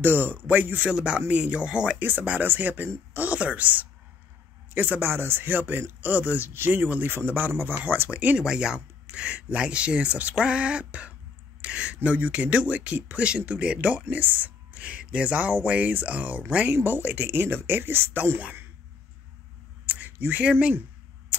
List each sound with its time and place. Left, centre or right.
0.0 s speech: right; by 2.0 s centre
2.0 s speech: right
8.4 s speech: centre
10.3 s a sound: centre
11.6 s speech: right
19.9 s a sound: right
20.3 s speech: right